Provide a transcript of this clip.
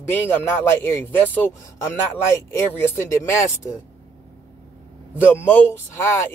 Being. I'm not like every vessel. I'm not like every ascended master. The Most High.